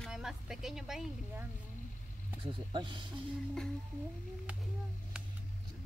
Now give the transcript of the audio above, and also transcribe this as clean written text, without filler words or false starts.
No hay más pequeño para Ingrid. Ya no. Eso sí. Ay.